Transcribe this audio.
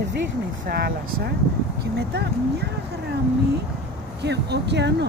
Δείχνει θάλασσα και μετά μια γραμμή και ωκεανό.